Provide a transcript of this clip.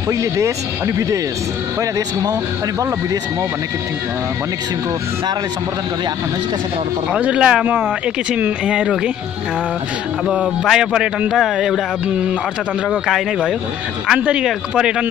पहिले देश अनि विदेश, पहिला देश घुमाउँ अनि बल्ल विदेश घुमाउँ भन्ने किसिमको नाराले सम्वर्धन गर्दै आफ्ना नजिकका क्षेत्रहरू। हजुरलाई म एकैछिन यहाँ रोकेँ। अब बाह्य पर्यटन त एउटा अर्थतन्त्रको काय नै भयो, आन्तरिक पर्यटन।